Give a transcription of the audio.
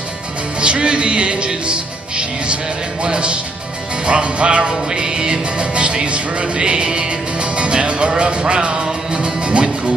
Through the ages, she's heading west. From far away, stays for a day, never a frown with gold.